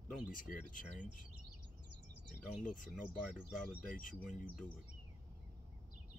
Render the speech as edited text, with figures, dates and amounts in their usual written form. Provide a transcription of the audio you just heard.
Don't be scared of change. And don't look for nobody to validate you when you do it.